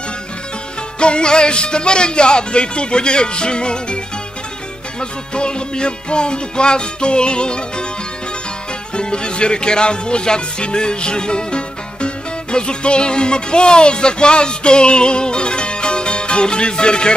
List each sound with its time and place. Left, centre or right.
0.9 s speech: left
5.3 s speech: left
8.9 s music: left